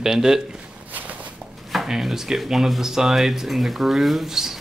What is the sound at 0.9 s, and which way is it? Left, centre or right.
Walk, right.